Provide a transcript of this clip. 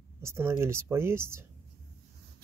Остановились поесть.